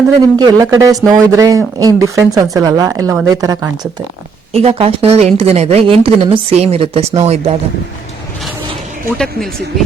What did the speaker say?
ಅಂದ್ರೆ ನಿಮ್ಗೆ ಎಲ್ಲ ಕಡೆ ಸ್ನೋ ಇದ್ರೆ ಏನ್ ಡಿಫ್ರೆನ್ಸ್ ಅನ್ಸಲ್ಲ, ಎಲ್ಲ ಒಂದೇ ತರ ಕಾಣಿಸುತ್ತೆ. ಈಗ ಕಾಶ್ಮೀರದ 8 ದಿನ ಇದೆ, 8 ದಿನನೂ ಸೇಮ್ ಇರುತ್ತೆ ಸ್ನೋ ಇದ್ದಾಗ. ಊಟಕ್ಕೆ ನಿಲ್ಸಿದ್ವಿ.